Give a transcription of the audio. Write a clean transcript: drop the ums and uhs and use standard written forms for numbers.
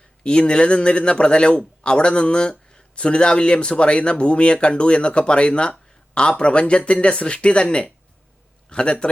ഈ നിലനിന്നിരുന്ന പ്രതലവും അവിടെ നിന്ന് സുനിത വില്യംസ് പറയുന്ന ഭൂമിയെ കണ്ടു എന്നൊക്കെ പറയുന്ന ആ പ്രപഞ്ചത്തിന്റെ സൃഷ്ടി തന്നെ അതെത്ര.